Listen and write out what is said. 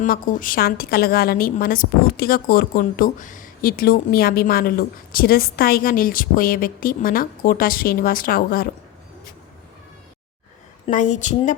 ఆత్మకు శాంతి కలగాలని మనస్ఫూర్తిగా కోరుకుంటూ ఇట్లు మీ అభిమానులు. చిరస్థాయిగా నిలిచిపోయే వ్యక్తి మన కోట శ్రీనివాసరావు గారు. నా ఈ చిన్న.